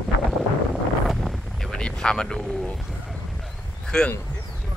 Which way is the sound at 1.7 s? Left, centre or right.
Centre.